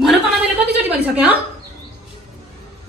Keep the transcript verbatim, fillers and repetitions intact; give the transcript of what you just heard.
भन तँलाई मैले कतिचोटि भनिसकेँ हँ?